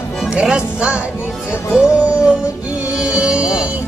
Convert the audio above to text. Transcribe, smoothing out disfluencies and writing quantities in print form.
Красавицы Волги.